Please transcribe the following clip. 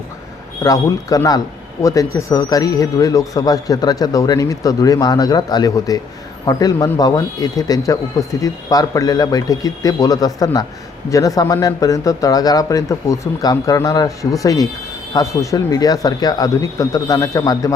राहुल कनाल व त्यांचे सहकारी हे धुळे लोकसभा क्षेत्राच्या दौऱ्यानिमित्त धुळे महानगरात आले होते. हॉटेल मनभावन येथे त्यांच्या उपस्थितीत पार पडलेल्या बैठकीत ते बोलत असताना जनसामान्यांपर्यंत, तळागाळापर्यंत पोहोचून काम करणारा शिवसैनिक हा सोशल मीडियासारख्या आधुनिक तंत्रज्ञानाच्या माध्यमातून.